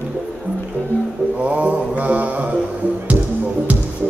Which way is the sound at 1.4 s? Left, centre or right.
Right.